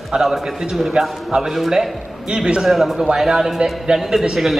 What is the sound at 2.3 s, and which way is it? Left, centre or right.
Speech, right.